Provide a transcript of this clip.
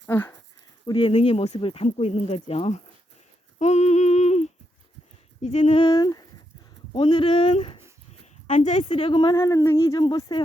우리의 능이 모습을 담고 있는 거죠. 이제는 오늘은 앉아 있으려고만 하는 능이 좀 보세요.